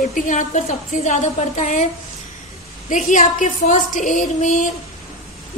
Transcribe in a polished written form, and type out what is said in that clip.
छोटी आंत पर सबसे ज्यादा पड़ता है। देखिए आपके फर्स्ट एड में।